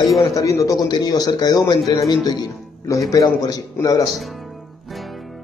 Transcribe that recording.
Ahí van a estar viendo todo contenido acerca de doma, entrenamiento equino. Los esperamos por allí. Un abrazo.